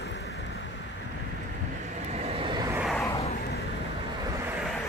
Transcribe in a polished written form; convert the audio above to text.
(no speech)